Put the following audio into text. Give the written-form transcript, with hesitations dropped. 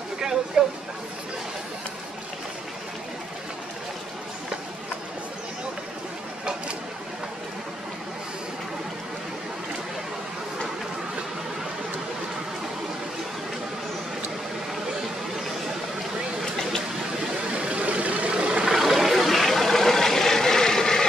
Okay, let's go.